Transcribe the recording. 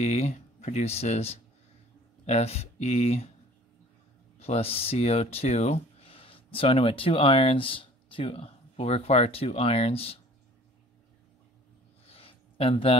Produces Fe plus CO2. So anyway, two irons, will require two irons. And then